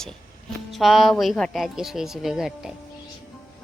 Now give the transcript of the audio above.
সব ওই ঘরটায় আজকে শুয়েছিল, ওই ঘরটায়।